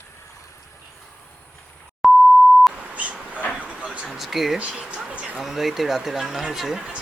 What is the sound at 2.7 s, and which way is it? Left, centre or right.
Beep, right.